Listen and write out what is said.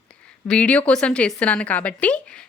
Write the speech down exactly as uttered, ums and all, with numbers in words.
Video కోసం చేస్తున్నాను కాబట్టి.